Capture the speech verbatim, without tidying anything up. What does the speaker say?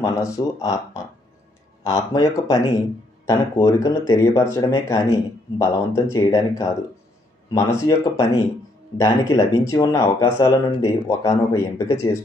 మనస్సు, ఆత్మ. ఆత్మ యొక్క పని తన కోరికలను తెలియపరచడమే కానీ బలవంతం చేయడానికి కాదు. మనసు యొక్క పని దానికి లభించి ఉన్న అవకాశాల నుండి ఒకానొక ఎంపిక చేసుకో.